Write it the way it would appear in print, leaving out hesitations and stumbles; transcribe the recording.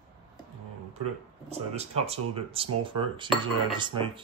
And put it, so this cup's a little bit small for it, because usually I just make